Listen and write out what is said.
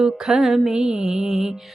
సుఖమే.